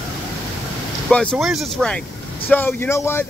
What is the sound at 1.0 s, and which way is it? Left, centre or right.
Speech, centre.